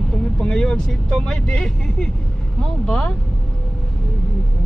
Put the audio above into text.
Pangayo ang sitom ay di. Mo ba?